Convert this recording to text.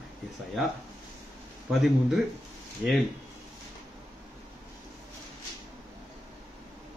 ஏசாயா 13:7.